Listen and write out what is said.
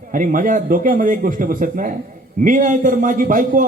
आणि माझ्या डोक्यामध्ये एक गोष्ट बसत नाही, मी नाही तर माझी बायको.